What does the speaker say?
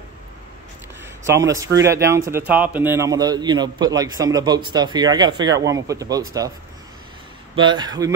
So I'm gonna screw that down to the top, and then I'm gonna, you know, put like some of the boat stuff here. I gotta figure out where I'm gonna put the boat stuff. But we